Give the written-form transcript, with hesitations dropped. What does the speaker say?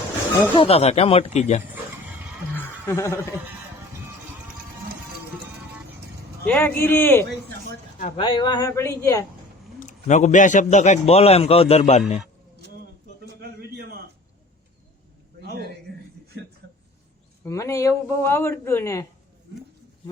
હું કહેતા હતા, કેમ અટકી ગયા? કે ગીરી, આ ભાઈ વાહે પડી ગયા. મેં કહું બે શબ્દ કઈક બોલો એમ કહું દરબારને. મને એવું બહુ આવડતું ને.